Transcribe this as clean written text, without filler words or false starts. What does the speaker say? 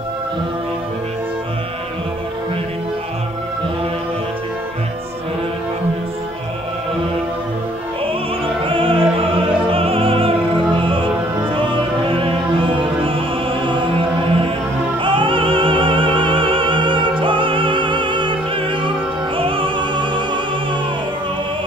Di come in cielo vorrei invitarti le dolci purezze del patrio suolo. Un regal servo sol che posarte, alzati un trono.